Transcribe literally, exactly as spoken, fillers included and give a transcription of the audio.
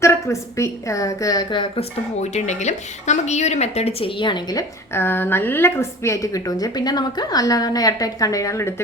Crispy crisp പോയിട്ടുണ്ടെങ്കിലും നമുക്ക് ഈ ഒരു മെത്തേഡ് ചെയ്യുകയാണെങ്കിൽ നല്ല ക്രിസ്പി ആയിട്ട് കിട്ടുകയും ചെയ്യും. പിന്നെ നമുക്ക് നല്ല നല്ല എയർ ടൈറ്റ് കണ്ടെയ്നറിൽ എടുത്ത്.